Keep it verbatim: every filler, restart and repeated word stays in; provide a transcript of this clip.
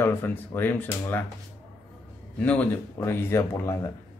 Friends, ஒரே நிமிஷம் இருங்களேன், இன்னும் கொஞ்சம் ஒரு ஈஸியாக போடலாம் இதை.